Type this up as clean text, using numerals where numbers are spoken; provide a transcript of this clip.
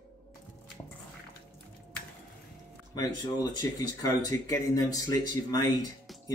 Make sure all the chicken's coated, get in them slits you've made.